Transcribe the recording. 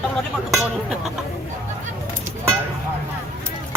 ต้องลดให้หมดทุกคน